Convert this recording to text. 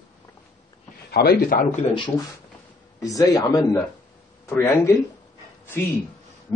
حبايبي تعالوا كده نشوف إزاي عملنا triangle في.